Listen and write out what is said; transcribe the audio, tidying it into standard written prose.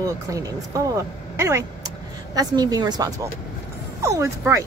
Cleanings, blah, blah, blah. Anyway, that's me being responsible. Oh, it's bright.